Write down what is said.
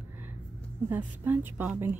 We got SpongeBob in